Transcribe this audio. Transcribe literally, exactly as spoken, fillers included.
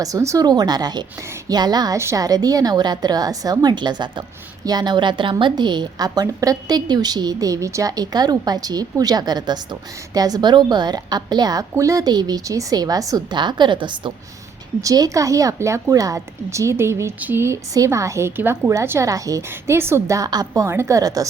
पासून सुरू होणार आहे. याला शारदीय नवरात्र असं म्हटलं जातं. या नवरात्रामध्ये आपण प्रत्येक दिवशी देवीच्या एका रूपाची पूजा करत असतो. त्याचबरोबर आपल्या कुलदेवीची सेवासुद्धा करत असतो. जे काही आपल्या कुळात जी देवीची सेवा आहे किंवा कुळाचार आहे ते सुद्धा आपण करत असतो.